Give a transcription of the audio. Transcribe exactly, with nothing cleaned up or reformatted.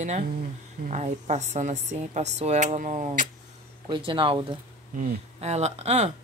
Né? Hum, hum. Aí passando assim, passou ela no com o Edinaldo. Hum. Aí ela, ah.